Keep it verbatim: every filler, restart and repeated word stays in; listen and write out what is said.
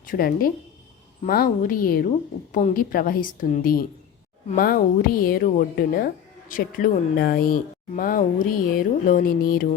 చూడండి, మా ఊరి ఏరు ఉప్పొంగి ప్రవహిస్తుంది. మా ఊరి ఏరు ఒడ్డున చెట్లు ఉన్నాయి. మా ఊరి ఏరులోని నీరు.